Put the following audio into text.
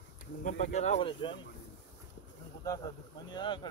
موږ هم پکې راولې جاني، موږ خو تا سره دښمني نه کړې.